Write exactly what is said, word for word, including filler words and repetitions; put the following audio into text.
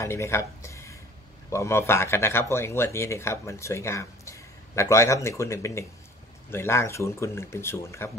นี่ไหมครับ เอามาฝากกันนะครับเพราะไอ้งวดนี้นี่ครับมันสวยงาม หลักร้อยครับหนึ่งคูณหนึ่งเป็นหนึ่ง หน่วยล่างศูนย์คูณหนึ่งเป็นศูนย์ครับ